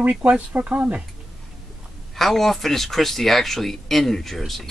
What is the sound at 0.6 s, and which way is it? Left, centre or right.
Speech, right.